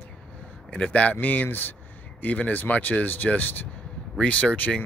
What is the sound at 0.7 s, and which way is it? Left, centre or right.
Speech, left.